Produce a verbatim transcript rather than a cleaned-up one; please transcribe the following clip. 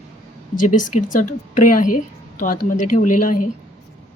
जे बिस्किटचा ट्रे आहे तो आतमध्ये ठेवलेला आहे.